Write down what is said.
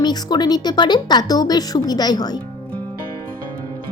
Mix করে নিতে পারেন, তাতেও বেশ সুবিধাই হয়।